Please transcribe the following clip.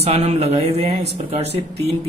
निशान हम लगाए हुए हैं इस प्रकार से 3।